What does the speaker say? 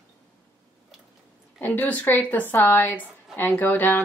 And do scrape the sides and go down.